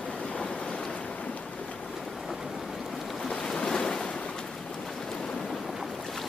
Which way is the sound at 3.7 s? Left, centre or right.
Centre.